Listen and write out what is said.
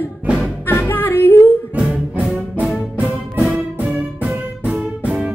I got you.